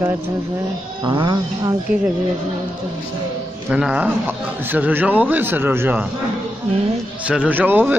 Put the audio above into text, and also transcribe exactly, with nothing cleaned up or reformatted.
Հա։ Անկիրը։ Մենա, Սերժա ով է Սերժա։ Սերժա ով է։